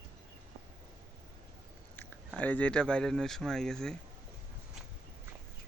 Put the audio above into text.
আর এই যে এটা বাইরে সময় হয়ে গেছে।